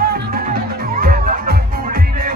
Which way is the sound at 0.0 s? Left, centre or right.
Right.